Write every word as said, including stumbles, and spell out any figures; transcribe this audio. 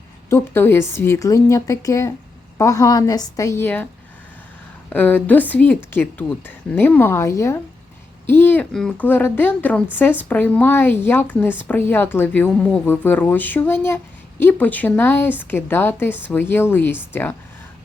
Тобто і освітлення таке погане стає, досвідки тут немає. І клеродендрон це сприймає як несприятливі умови вирощування і починає скидати своє листя.